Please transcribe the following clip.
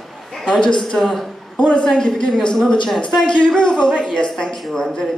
I want to thank you for giving us another chance. Thank you, beautiful. Yes, thank you. I'm very